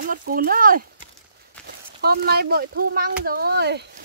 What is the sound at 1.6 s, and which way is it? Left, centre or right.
Speech, right.